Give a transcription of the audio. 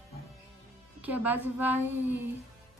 Que a base vai.